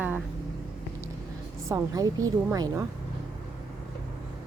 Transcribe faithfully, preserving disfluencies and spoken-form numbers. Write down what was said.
ส่องให้พี่ๆดูใหม่เนาะ